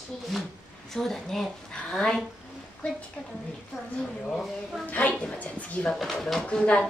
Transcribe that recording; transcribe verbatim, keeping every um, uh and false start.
うん、そうだね。はい。こっちから見るとにに見える。はい、ではじゃあ次はこのろくが。